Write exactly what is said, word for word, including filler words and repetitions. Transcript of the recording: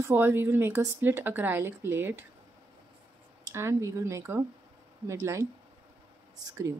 First of all, we will make a split acrylic plate and we will make a midline screw.